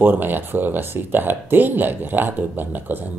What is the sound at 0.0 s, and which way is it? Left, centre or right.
Speech, right.